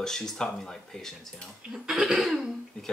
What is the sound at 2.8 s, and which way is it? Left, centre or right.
Speech, centre.